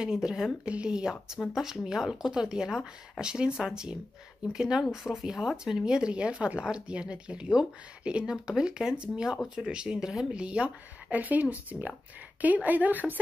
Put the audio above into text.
درهم اللي هي 1800، القطر ديالها 20 سنتيم. يمكننا نوفروا فيها 800 ريال في هذا العرض ديالنا ديال اليوم، لأن من قبل كانت 129 درهم اللي هي 2600. كاين أيضا 5.